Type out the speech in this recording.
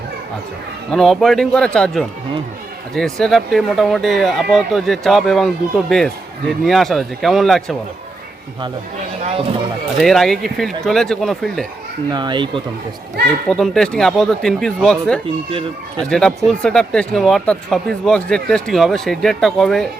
আচ্ছা, মানে অপারেটিং করে চারজন। হুম। আচ্ছা, এই সেট আপটি মোটামুটি আপাতত যে চাপ এবং দুটো বেস যে নিয়ে আসা হয়েছে, কেমন লাগছে বলো? ভালো, খুব ভালো লাগছে। আচ্ছা, এর আগে কি ফিল্ড চলেছে কোনো ফিল্ডে? না, এই প্রথম টেস্ট। এই প্রথম টেস্টিং আপাতত 3 পিস বক্সে। তিনটের। আর যেটা full set up testing হবে, অর্থাৎ 6 পিস বক্স যে টেস্টিং হবে, সেই ডেটটা কবে?